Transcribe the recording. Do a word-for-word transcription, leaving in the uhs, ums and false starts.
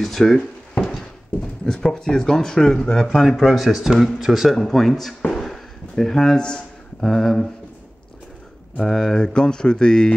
Two. This property has gone through the planning process to, to a certain point. It has um, uh, gone through the